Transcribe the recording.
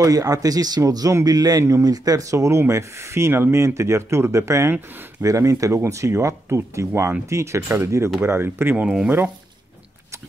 Poi attesissimo Zombillenium, il terzo volume finalmente di Arthur de Pin, veramente lo consiglio a tutti quanti, cercate di recuperare il primo numero.